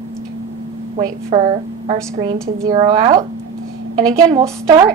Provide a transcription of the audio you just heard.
Wait for our screen to zero out. And again, we'll start